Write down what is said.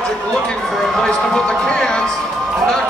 Looking for a place to put the cans. And not